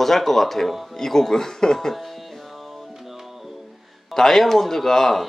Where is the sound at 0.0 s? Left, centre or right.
Centre.